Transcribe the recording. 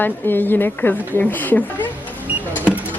Ben yine kazık yemişim.